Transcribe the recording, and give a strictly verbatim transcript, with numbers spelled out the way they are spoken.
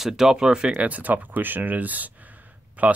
The Doppler effect, that's the type of question it is. Plus.